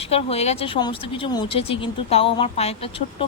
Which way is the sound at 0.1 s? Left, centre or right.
Left.